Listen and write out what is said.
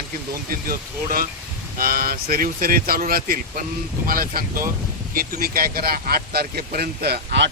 आणखी 2-3 दिवस थोडं सरीव सरी चालू राहतील. पण तुम्हाला सांगतो की तुम्ही काय करा, 8 तारखेपर्यंत 8.